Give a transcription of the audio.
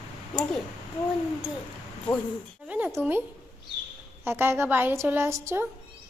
নাকি? বন্দি। বন্দি যাবে না তুমি? একা একা বাইরে চলে আসছো?